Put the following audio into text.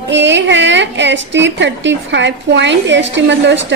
ये है ST 35 point, ST मतलब।